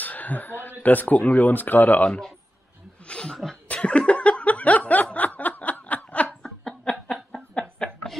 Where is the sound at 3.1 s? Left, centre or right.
Centre.